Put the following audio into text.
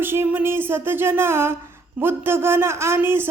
ऋषीमुनी सतजन बुद्धगण आणि.